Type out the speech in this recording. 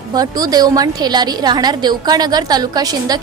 भटू देवमन ठेलारी, राहणार देवकानगर, तालुका.